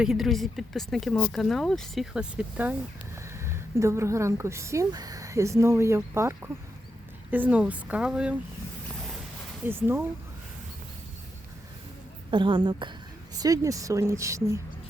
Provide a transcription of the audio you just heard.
Дорогі друзі, підписники мого каналу, всіх вас вітаю. Доброго ранку всім. І знову я в парку, і знову з кавою, і знову ранок. Сьогодні сонячний.